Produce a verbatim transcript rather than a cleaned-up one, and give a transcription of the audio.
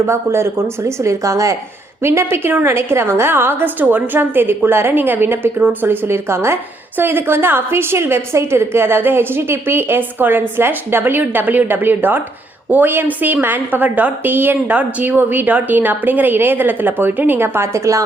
ரூபாய்க்குள்ள இருக்கும்னு சொல்லி சொல்லியிருக்காங்க. விண்ணப்பிக்கணும்னு நினைக்கிறவங்க ஆகஸ்ட் ஒன்றாம் தேதிக்குள்ளார நீங்கள் விண்ணப்பிக்கணும்னு சொல்லி சொல்லியிருக்காங்க. ஸோ இதுக்கு வந்து அஃபிஷியல் வெப்சைட் இருக்குது. அதாவது H T T P S colon slash W W W dot O M C manpower dot T N dot G O V dot in அப்படிங்கிற இணையதளத்தில் போயிட்டு நீங்கள் பார்த்துக்கலாம்.